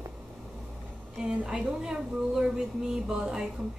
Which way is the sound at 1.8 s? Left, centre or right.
Centre.